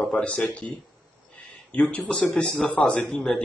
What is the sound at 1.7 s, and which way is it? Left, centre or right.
A man's voice, left.